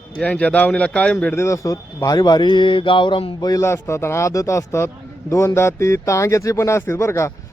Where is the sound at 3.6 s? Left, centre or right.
Left.